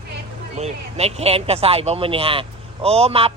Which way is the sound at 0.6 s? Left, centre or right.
Centre.